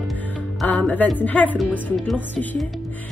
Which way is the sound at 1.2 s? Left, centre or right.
Left.